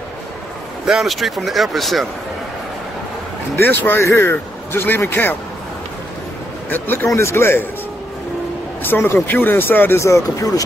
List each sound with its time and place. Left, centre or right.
0.8 s speech: centre
3.5 s speech: left
6.7 s speech: left
7.1 s a man's voice: left
8.8 s speech: left